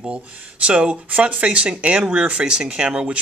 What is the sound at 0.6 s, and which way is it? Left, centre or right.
Speech, right.